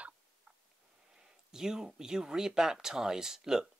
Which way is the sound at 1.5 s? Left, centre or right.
Centre.